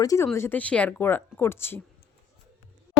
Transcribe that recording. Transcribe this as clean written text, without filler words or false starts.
করেছি, তোমাদের সাথে শেয়ার করছি।